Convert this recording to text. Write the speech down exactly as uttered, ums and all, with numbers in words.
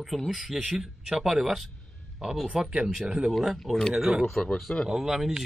Tutulmuş yeşil çapari var. Abi ufak gelmiş herhalde buna. O yine değil mi? Çok, çok ufak baksana. Vallahi minicik.